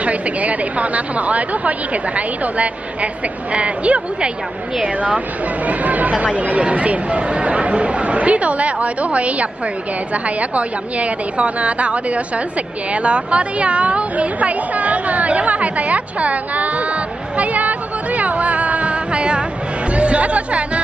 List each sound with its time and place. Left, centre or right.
0.0 s a woman's voice: right